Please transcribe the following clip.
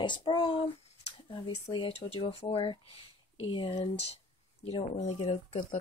Nice bra. Obviously, I told you before, and you don't really get a good look.